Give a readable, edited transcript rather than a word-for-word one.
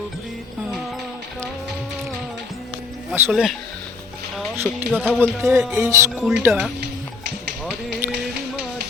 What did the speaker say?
আসলে সত্যি কথা বলতে এই স্কুলটা।